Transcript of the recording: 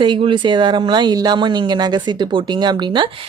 செய்கூலி சேதாரம்லாம் இல்லாமல் நீங்கள் நகை சீட்டு போட்டிங்க அப்படின்னா.